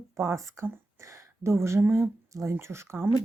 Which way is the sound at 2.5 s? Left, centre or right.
Right.